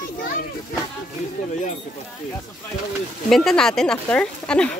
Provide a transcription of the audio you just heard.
Benta natin after? Ano?